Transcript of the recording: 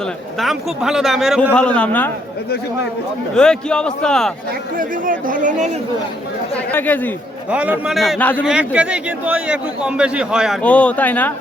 দাম খুব ভালো দাম, এরকম খুব ভালো দাম না? এ কি অবস্থা? কেজি ধরন মানে নাজিরপুর এক কেজি, কিন্তু ওই একটু কম বেশি হয় আর কি। ও তাই না?